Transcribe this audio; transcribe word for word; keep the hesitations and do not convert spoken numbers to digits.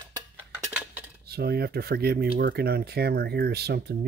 So you have to forgive me working on camera here is something new.